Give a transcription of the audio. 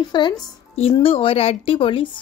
friends, ഇന്ന് ഒരടിപൊളി